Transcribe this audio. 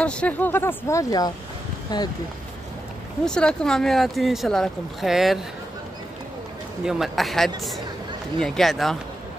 الشيخ غتعصب عليا هادي. واش راكم عميراتي؟ ان شاء الله راكم بخير. اليوم الأحد، الدنيا قاعدة.